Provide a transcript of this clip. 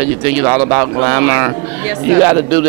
You think it's all about glamour. Yes, you got to do